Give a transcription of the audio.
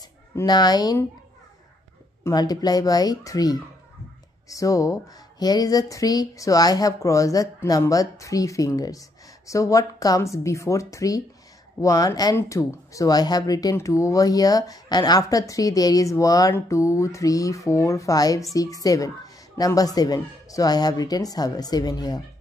9 multiply by 3. So here is a 3. So I have crossed the number 3 fingers. So what comes before 3? 1 and 2. So I have written 2 over here, and after 3 there is 1, 2, 3, 4, 5, 6, 7. Number 7. So I have written 7 here.